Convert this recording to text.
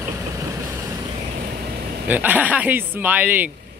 He's smiling.